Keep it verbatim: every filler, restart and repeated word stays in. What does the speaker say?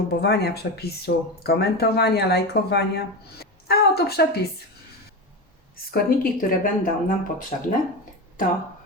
Próbowania przepisu, komentowania, lajkowania. A oto przepis. Składniki, które będą nam potrzebne, to